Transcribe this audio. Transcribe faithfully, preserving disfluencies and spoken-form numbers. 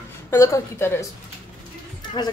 And look how cute that is. It has a